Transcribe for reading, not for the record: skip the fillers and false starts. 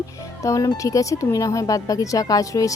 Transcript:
তো বললাম ঠিক আছে, তুমি না হয় বাদ বাকি যা কাজ রয়েছে।